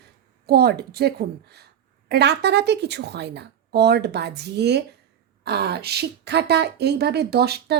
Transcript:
Cord দেখুন, রাতারাতি কিছু হয় না। কর্ড বাজিয়ে শিক্ষাটা এইভাবে 10টা।